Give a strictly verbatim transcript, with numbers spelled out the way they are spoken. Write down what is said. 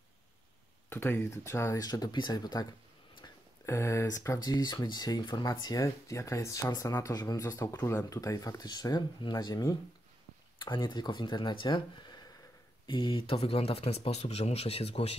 Tutaj trzeba jeszcze dopisać, bo tak e, sprawdziliśmy dzisiaj informację, jaka jest szansa na to, żebym został królem tutaj faktycznie na ziemi, a nie tylko w internecie. I to wygląda w ten sposób, że muszę się zgłosić.